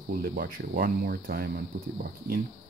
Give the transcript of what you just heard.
Pull the battery one more time and put it back in.